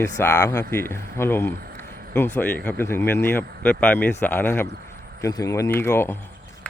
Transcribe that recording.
ษาครับที่พระลม ลมเสาเอกครับจนถึงเมนนี้ครับปลายเมษานะครับ จนถึงวันนี้ก็